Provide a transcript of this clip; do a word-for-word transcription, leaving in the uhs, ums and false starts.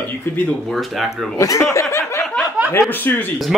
You could be the worst actor of all time. Neighbor Susie.